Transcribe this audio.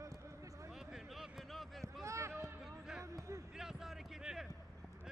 Aferin, aferin, aferin. Pas gene oldu. Güzel. Biraz daha hareketli.